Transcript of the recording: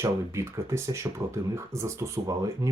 Почали бідкатися, що проти них застосували.